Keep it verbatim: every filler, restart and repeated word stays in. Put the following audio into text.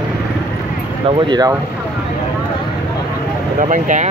Đâu có gì đâu. Người ta bán cá.